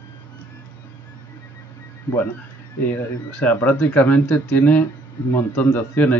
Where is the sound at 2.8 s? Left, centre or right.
Left.